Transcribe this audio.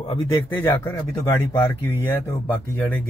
अभी देखते हैं जाकर, अभी तो गाड़ी पार्क की हुई है तो बाकी जाने।